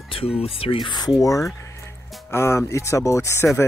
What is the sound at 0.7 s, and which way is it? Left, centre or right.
Speech, left.